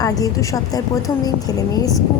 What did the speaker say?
আর যেহেতু সপ্তাহের প্রথম দিন, ছেলে মেয়ের স্কুল।